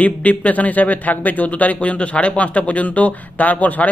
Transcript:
Deep depression হিসাবে থাকবে 14 তারিখ পর্যন্ত 5:30 পর্যন্ত। তারপর সাড়ে